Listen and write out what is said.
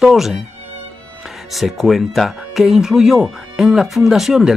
Torre. Se cuenta que influyó en la fundación del